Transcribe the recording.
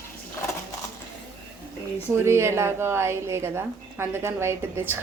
పూరి ఎలాగో ఆయిలే కదా, అందుకని వైట్ తెచ్చుకో.